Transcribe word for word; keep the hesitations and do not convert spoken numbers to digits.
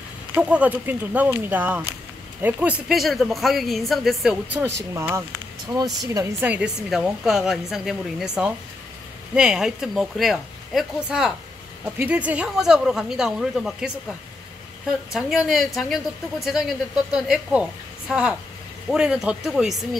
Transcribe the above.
효과가 좋긴 좋나 봅니다. 에코 스페셜도 뭐 가격이 인상됐어요. 오천 원씩 막 천 원씩이나 인상이 됐습니다. 원가가 인상됨으로 인해서. 네, 하여튼 뭐 그래요. 에코 사합. 아, 비들채 향어 잡으러 갑니다. 오늘도 막 계속 가. 작년에, 작년도 뜨고 재작년도 떴던 에코 사합. 올해는 더 뜨고 있습니다.